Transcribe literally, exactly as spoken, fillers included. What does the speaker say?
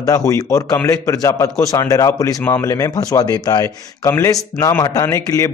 हुई और कमलेश प्रजापत को सांडेराव पुलिस मामले में फंसवा देता है। कमलेश नाम हटाने के लिए।